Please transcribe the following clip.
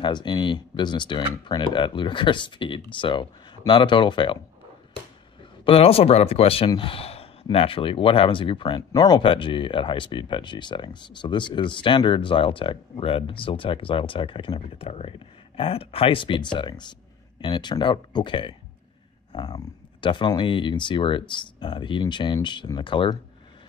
Has any business doing printed at ludicrous speed. So not a total fail. But that also brought up the question, naturally, what happens if you print normal PETG at high-speed PETG settings? So this is standard Zyltech red, Zyltech, I can never get that right, at high-speed settings. And it turned out okay. Definitely, you can see where it's the heating changed and the color.